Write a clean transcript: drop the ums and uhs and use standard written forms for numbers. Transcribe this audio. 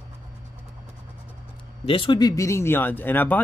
This would be beating the odds, and I bought